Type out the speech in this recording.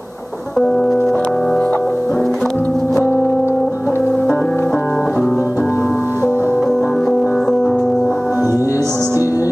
Есть.